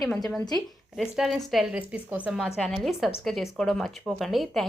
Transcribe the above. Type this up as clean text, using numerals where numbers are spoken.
మంచి మంచి restaurant style recipes కోసం మా ఛానల్ని సబ్స్క్రైబ్ చేసుకోవడం మర్చిపోకండి.